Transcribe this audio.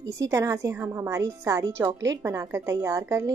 इसी तरह से हम हमारी सारी चॉकलेट बनाकर तैयार कर लें।